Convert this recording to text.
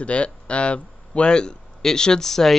It where it should say